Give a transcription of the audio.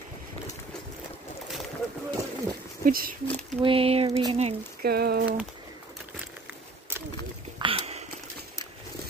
Which way are we gonna go?